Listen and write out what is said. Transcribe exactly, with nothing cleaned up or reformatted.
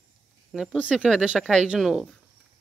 Não é possível que vai deixar cair de novo.